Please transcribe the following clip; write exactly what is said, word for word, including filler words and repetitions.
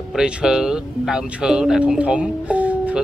ព្រៃឈើដើមឈើដែលធំធំ។